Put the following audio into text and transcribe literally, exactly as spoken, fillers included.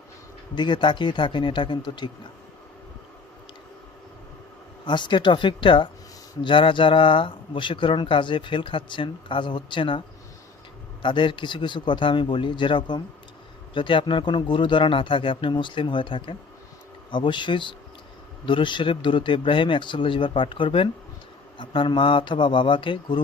দিকে তাকিয়ে থাকেন, এটা কিন্তু ঠিক না। আজকে টপিকটা, যারা যারা বশীকরণ কাজে ফেল খাচ্ছেন, কাজ হচ্ছে না, তাদের কিছু কিছু কথা আমি বলি। যেরকম যদি আপনার কোনো গুরু দ্বারা না থাকে, আপনি মুসলিম হয়ে থাকেন, অবশ্যই দুরূদ শরীফ দুরূদ ইব্রাহিম একচল্লিশ বার পাঠ করবেন। আপনার মা অথবা বাবাকে গুরু।